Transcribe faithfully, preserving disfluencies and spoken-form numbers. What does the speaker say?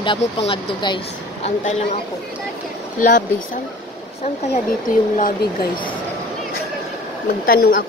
Damo pa nga do, guys. Antay lang ako. Lobby. Saan, saan kaya dito yung lobby, guys? Magtanong ako.